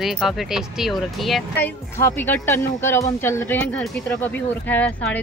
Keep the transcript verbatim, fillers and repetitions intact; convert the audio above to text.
काफ़ी टेस्टी हो रखी है। खा पी कर टन होकर अब हम चल रहे हैं घर की तरफ। अभी हो रखा है साढ़े।